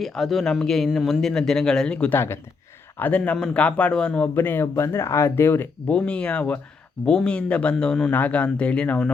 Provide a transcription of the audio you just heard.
ಅದು ನಮಗೆ ಇನ್ನು ಮುಂದಿನ ದಿನಗಳಲ್ಲಿ ಗೊತ್ತಾಗತ್ತೆ. ಅದನ್ನು ನಮ್ಮನ್ನು ಕಾಪಾಡುವವನು ಒಬ್ಬನೇ ಒಬ್ಬ ಅಂದರೆ ಆ ದೇವರೇ. ಭೂಮಿಯಿಂದ ಬಂದವನು ನಾಗ ಅಂತೇಳಿ ನಾವು.